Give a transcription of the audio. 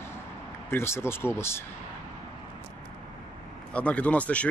принят в Свердловскую область. Однако до настоящего